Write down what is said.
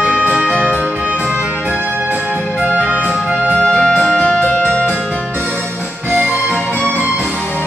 (no speech)